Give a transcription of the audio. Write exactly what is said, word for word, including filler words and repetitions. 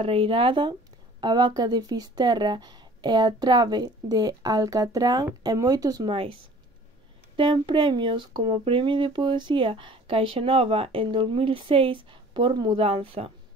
Carreirada, A vaca de Fisterra e a trave de Alcatrán e moitos máis. Ten premios como o Premio de Poesía Caixanova en dous mil seis por Mudanza.